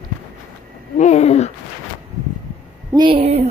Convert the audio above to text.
No. No.